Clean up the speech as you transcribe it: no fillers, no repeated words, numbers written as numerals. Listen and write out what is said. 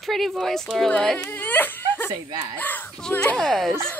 Pretty voice, Lorelei. Say that. She does.